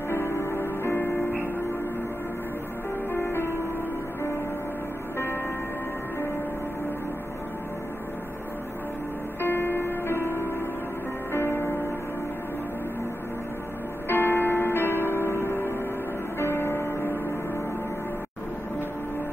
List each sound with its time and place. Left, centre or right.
0.4 s music: left
0.9 s music: left
3.1 s music: left
9.4 s music: left
14.0 s music: left